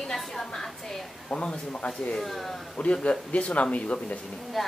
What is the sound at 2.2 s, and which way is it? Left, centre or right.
Speech, centre.